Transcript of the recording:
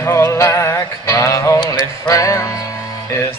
Like my only friend is.